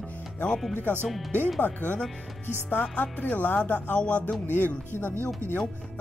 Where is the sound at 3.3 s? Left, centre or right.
Left.